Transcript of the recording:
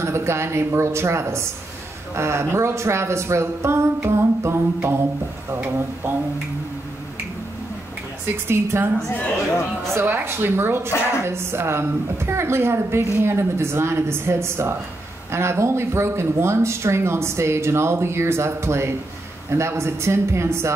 Of a guy named Merle Travis. Merle Travis wrote bum bum bum bum bum bum. 16 tons. So actually, Merle Travis apparently had a big hand in the design of this headstock. And I've only broken one string on stage in all the years I've played, and that was at Tin Pan South.